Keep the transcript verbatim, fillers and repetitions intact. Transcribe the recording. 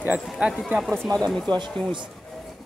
Aqui, aqui tem aproximadamente, eu acho que uns